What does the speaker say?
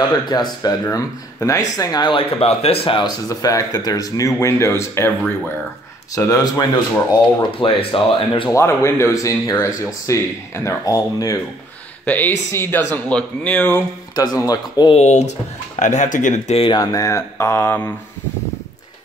Other guest bedroom. The nice thing I like about this house is the fact that there's new windows everywhere. So those windows were all replaced, and there's a lot of windows in here, as you'll see, and they're all new. The AC doesn't look new, doesn't look old. I'd have to get a date on that.